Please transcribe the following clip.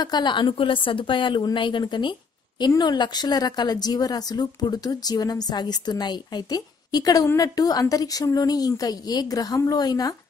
రకాల అనుకూల సదుపాయాలు ఉన్నాయి గనుకనే ఎన్నో లక్షల రకాల జీవరాశులు పుడుతూ జీవనం సాగిస్తున్నాయి. అయితే ఇక్కడ ఉన్నట్టు అంతరిక్షంలోని ఇంకా ఏ గ్రహంలో అయినా